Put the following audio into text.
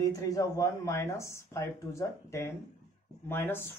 3 3 जा 1 माइनस 5 2 जा 10 माइनस।